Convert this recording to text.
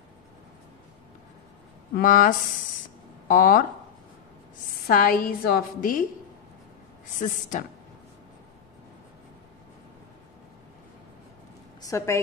Mass or size of the system. So இப்போ